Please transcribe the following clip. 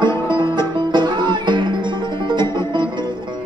(no speech)